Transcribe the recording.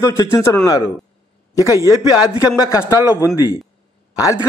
చర్చించనున్నారు. ఇక ఏపీ ఆర్థికంగా కష్టాల్లో ఉంది. ఆర్థిక